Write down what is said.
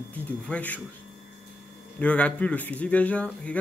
Dit de vraies choses. Ne regarde plus le physique des gens, regarde.